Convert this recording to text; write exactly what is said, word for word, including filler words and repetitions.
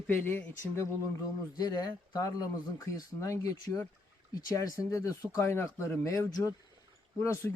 Peli içinde bulunduğumuz dere tarlamızın kıyısından geçiyor. İçerisinde de su kaynakları mevcut. Burası.